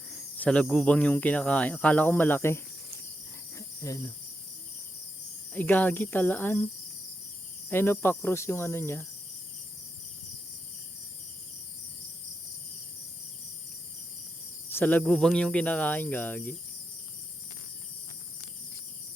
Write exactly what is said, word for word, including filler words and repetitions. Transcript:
Salagubang yung kinakain. Akala ko malaki. Ayan o. Ay gagi, talaan. Ayun o, pakrus yung ano niya. Salagubang yung kinakain, gagi.